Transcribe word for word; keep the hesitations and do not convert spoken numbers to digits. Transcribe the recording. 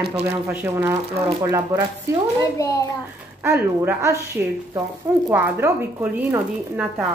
Tempo che non facevo una loro collaborazione. È vero. Allora, ha scelto un quadro piccolino di Natale.